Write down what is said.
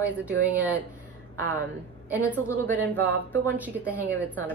Ways of doing it, and it's a little bit involved, but once you get the hang of it, it's not a